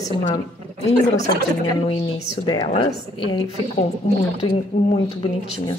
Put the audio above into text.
Uma engrossadinha no início delas, e aí ficou muito, muito bonitinha.